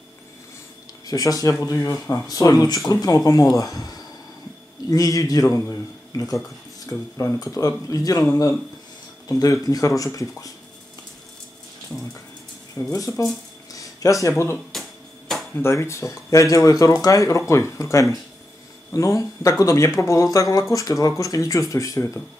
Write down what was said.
Все, сейчас я буду ее... Соль лучше крупного помола, не йодированную, или как сказать правильно, йодированная, она потом дает нехороший привкус. Так, все, высыпал. Сейчас я буду давить сок. Я делаю это руками. Ну, так удобнее. Я пробовал так лакушкой, лакушкой не чувствуешь все это.